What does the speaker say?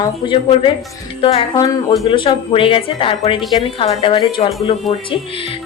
পুজো করবে। তো এখন ওইগুলো সব ভরে গেছে। তারপরে এদিকে আমি খাবার দাবারের জলগুলো ভরছি।